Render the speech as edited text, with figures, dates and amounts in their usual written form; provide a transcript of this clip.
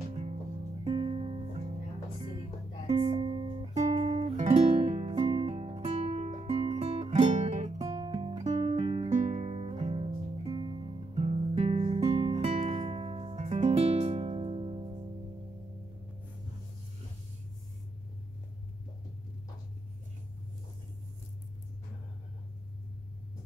Now he's sitting on Dad's.